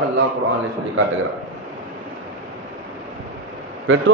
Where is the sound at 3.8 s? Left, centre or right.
Right.